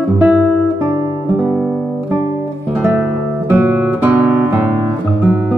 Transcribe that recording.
(no speech)